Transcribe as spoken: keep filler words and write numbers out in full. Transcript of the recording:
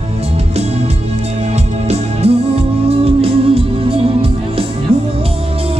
No, no.